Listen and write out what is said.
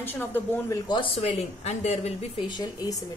Of the bone will cause swelling and there will be facial asymmetry.